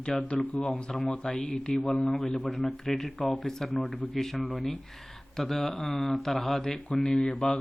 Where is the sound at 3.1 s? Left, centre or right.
Left.